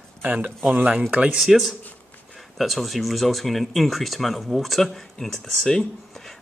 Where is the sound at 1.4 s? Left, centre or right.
Centre.